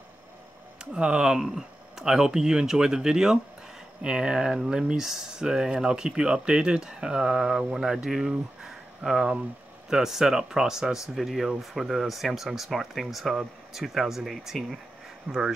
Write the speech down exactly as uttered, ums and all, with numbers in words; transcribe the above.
Um, I hope you enjoyed the video, and let me say, and I'll keep you updated uh, when I do um, the setup process video for the Samsung SmartThings Hub two thousand eighteen version.